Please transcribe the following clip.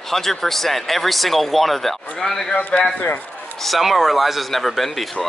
100%, every single one of them. We're going to the girls' bathroom. Somewhere where Liza's never been before.